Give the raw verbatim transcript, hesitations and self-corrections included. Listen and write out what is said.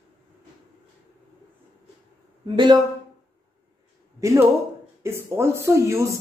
Below. Below is also used.